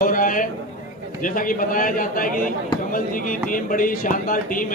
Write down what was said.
हो रहा है। जैसा कि बताया जाता है कि कमल जी की टीम बड़ी शानदार टीम।